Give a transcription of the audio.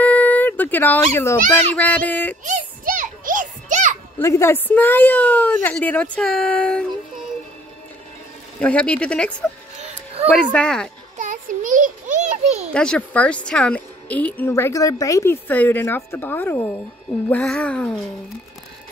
Look at all your little bunny rabbits. Look at that smile, that little tongue. You want to help me do the next one? What is that? That's me eating. That's your first time eating regular baby food and off the bottle. Wow.